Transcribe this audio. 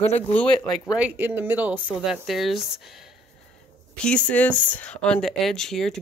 Gonna glue it like right in the middle so that there's pieces on the edge here to